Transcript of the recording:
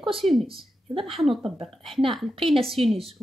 Cosinus. إذا راح نطبق، إحنا لقينا sinus.